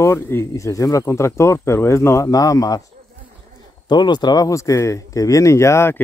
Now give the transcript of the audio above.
Y se siembra con tractor, pero es nada más. Todos los trabajos que vienen ya, que